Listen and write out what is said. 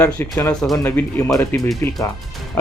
शिक्षणासह नवीन इमारती मिळतील का?